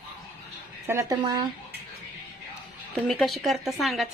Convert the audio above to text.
चला तर मग तुम्ही कशी करता सांगा.